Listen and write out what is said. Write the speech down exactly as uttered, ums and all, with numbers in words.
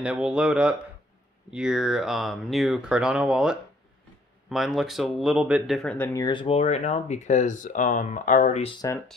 And it will load up your um, new Cardano wallet. Mine looks a little bit different than yours will right now because um, I already sent.